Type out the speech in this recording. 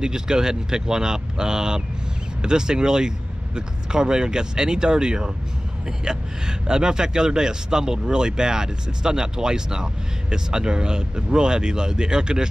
You just go ahead and pick one up. If this thing really, the carburetor gets any dirtier, yeah. As a matter of fact, the other day it stumbled really bad. It's done that twice now. It's under a real heavy load. The air conditioner.